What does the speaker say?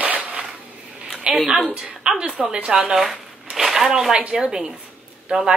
And I'm just gonna let y'all know, I don't like jelly beans. Don't like.